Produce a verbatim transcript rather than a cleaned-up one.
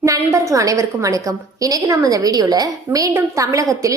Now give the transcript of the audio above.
நண்பர்கள் அனைவருக்கும் வணக்கம். இன்னைக்கு நம்ம இந்த வீடியோல மீண்டும் தமிழகத்தில்.